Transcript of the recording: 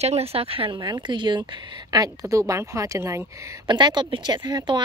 ចឹងនៅសល់ខានប៉ុន្មានគឺយើងអាចទទួលបានផលចំណេញប៉ុន្តែគាត់បញ្ជាក់ថាត